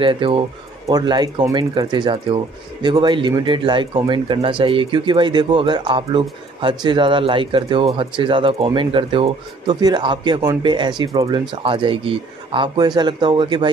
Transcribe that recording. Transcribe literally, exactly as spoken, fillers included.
रहते हो और लाइक कमेंट करते जाते हो। देखो भाई, limited like comment करना चाहिए, क्योंकि भाई देखो अगर आप लोग हद से ज़्यादा लाइक करते हो, हद से ज़्यादा कमेंट करते हो, तो फिर आपके अकाउंट पे ऐसी प्रॉब्लम्स आ जाएगी। आपको ऐसा लगता होगा कि भाई।